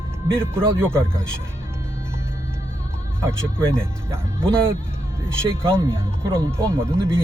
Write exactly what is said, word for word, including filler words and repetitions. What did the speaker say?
Bir kural yok arkadaşlar. Açık ve net. Yani buna şey kalmayan, kuralın olmadığını bilin.